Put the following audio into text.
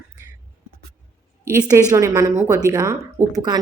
ఈ స్టేజ్లోనే మనము కొద్దిగా ఉప్పు కానీ